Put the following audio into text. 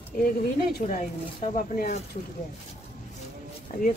एक भी नहीं छुड़ाई हूँ, सब अपने आप छूट गए। अब ये।